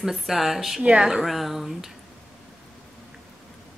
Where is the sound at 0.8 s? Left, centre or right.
Centre.